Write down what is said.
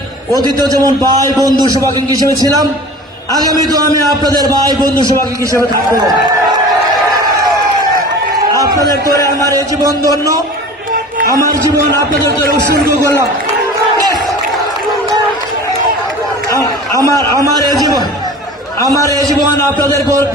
অতীতে যেমন ভাই বন্ধু শুভাকাঙ্ক্ষী হিসেবে ছিলাম, আগামীতেও আমি আপনাদের ভাই বন্ধু শুভাকাঙ্ক্ষী হিসেবে থাকবো। আপনাদের তোরে আমার এই জীবন ধন্য, আমার জীবন আপনাদের তোরে উৎসর্গ করলাম। আমার এই জীবন আপনাদের।